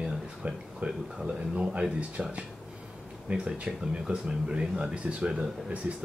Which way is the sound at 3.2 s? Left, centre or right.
Right.